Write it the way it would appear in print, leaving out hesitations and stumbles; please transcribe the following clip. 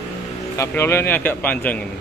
Cabriolet ini agak panjang ini.